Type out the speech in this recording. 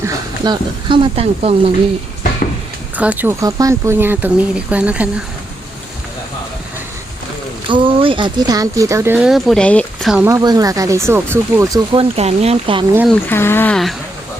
เราเข้ามาตั้งกล้องหมองนี้ ขอชูขอพรปู่ย่าตรงนี้ดีกว่านะคะเนาะ โอ้ย อธิษฐานจิตเอาเด้อผู้ใดเข้ามาเบิ่งแล้วก็ได้โศกสู่ผู้สู่คนการงานการเงินค่ะ